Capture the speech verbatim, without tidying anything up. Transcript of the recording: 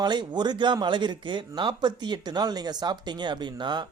மாலை ஒரு கிராம் அளவிற்கு நாற்பத்தி எட்டு நாள் நீங்கள் சாப்பிட்டீங்க அப்படின்னா.